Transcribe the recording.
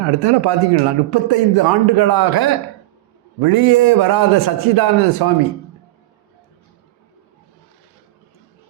அடுத்தால பார்த்தீங்கன்னா 35 ஆண்டுகளாக வெளியே வராத சச்சிதானந்த சுவாமி.